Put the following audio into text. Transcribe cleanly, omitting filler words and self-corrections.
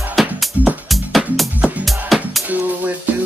Do it, do.